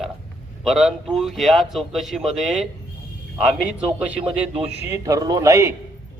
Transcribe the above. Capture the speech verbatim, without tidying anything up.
करा. परंतु ह्या चौकशीमध्ये आम्ही चौकशीमध्ये दोषी ठरलो नाही.